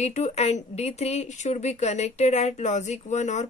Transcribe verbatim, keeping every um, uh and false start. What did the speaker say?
D two and D three should be connected at logic one or.